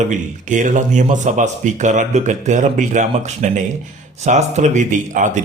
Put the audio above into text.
കേരള നിയമസഭാ speaker advocate തേറമ്പിൽ രാമകൃഷ്ണനെ ശാസ്ത്രവേദി ആദരിച്ചു.